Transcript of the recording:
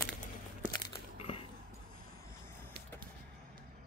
(no speech)